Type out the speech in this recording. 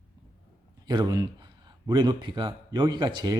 여러분, 물의 높이가 여기가 제일